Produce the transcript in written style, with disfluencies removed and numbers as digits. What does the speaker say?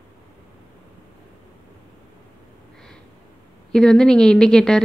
இது வந்து நீங்கள் இண்டிகேட்டர்.